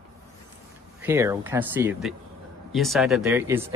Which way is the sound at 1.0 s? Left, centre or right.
Centre.